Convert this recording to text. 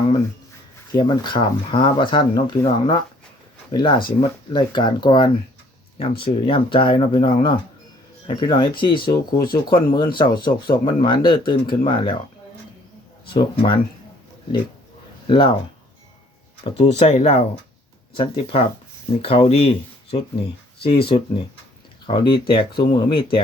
มันเทียมันขามหาประท่านเนาะพี่น้องเนาะ เวลาสิหมดรายการก่อน ย่ำสื่อย่ำใจเนาะพี่น้องเนาะ ให้พี่น้อง FC สู่คู่สู่คนมื้อเช้าโศกโศกมันหมานเด้อตื่นขึ้นมาแล้ว โศกหมัน เหล็ก เหล้า ประตูไส้เหล้า สันติภาพนี่เขาดีสุดนี่สี่สุดนี่ เขาดีแตกสูมือมีแตก